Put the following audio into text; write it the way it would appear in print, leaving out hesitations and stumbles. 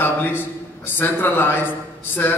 Establish a centralized